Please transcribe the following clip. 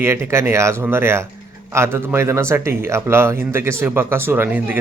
या ठिकाणी आज होणाऱ्या आदत मैदानासाठी आपला हिंदकेसरी बकासूर आणि हिंदकेसरी.